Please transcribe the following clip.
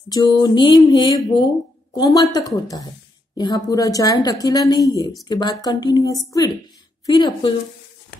जो नेम है वो कोमा तक होता है। यहाँ पूरा जायंट अकेला नहीं है, उसके बाद कंटिन्यूअस स्क्विड, फिर आपको।